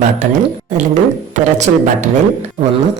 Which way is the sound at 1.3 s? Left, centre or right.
Right.